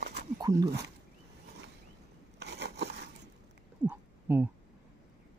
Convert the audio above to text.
Khun du. Oh.